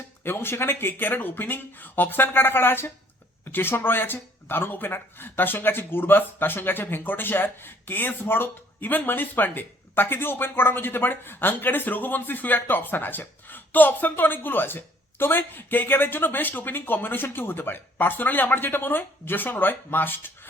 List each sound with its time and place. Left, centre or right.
0.2 s speech: left